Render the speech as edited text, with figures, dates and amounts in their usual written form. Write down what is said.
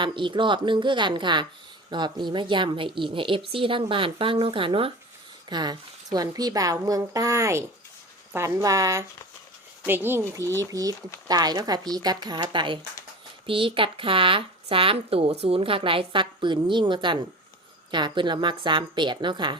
มอีกรอบหนึงคือกันค่ะ รอบนี้มาย้ำให้อีกให้ FC ทั้งบ้านฟังเนาะค่ะเนาะ ค่ะ ส่วนพี่บ่าวเมืองใต้ ฝันว่า ได้ยิงผีผีตายเนาะค่ะผีกัดขาตาย ผีกัดขาสามตัวศูนย์คักหลายซักปืนยิงว่าจัน ค่ะเพิ่นละมัก38เนาะค่ะ